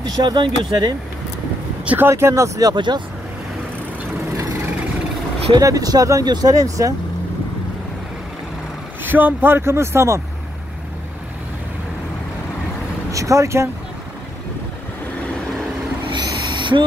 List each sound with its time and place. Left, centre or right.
0.2 s speech: right
2.0 s speech: right
2.7 s speech: right
5.6 s speech: right
9.0 s speech: right
13.1 s speech: right
16.1 s owl: right